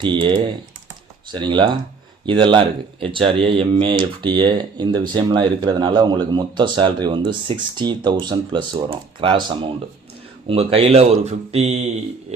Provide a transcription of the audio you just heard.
சரிங்களா? இதெல்லாம் இருக்குது. HRA, MA, FDA இந்த விஷயம்லாம் இருக்கிறதுனால உங்களுக்கு மொத்த சேலரி வந்து 60,000 ப்ளஸ் வரும் கிராஸ் அமௌண்ட்டு. உங்கள் கையில் ஒரு 50.